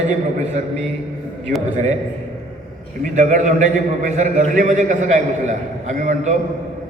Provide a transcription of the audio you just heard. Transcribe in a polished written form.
Professor, मी जीव professor आहे. तुम्ही दगड धोंड्याचे प्रोफेसर गझलेमध्ये कसं काय घुसला? आम्ही म्हणतो.